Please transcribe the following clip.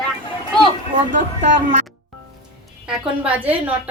এখন বাজে 9টা।